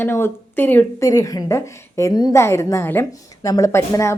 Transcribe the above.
അങ്ങനെ ഒത്തിരി ഒത്തിരി ഉണ്ട്. എന്തായിരുന്നാലും നമ്മൾ പത്മനാഭ.